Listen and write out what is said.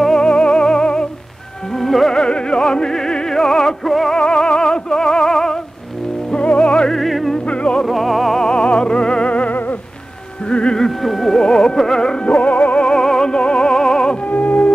Nella mia casa a implorare il tuo perdono.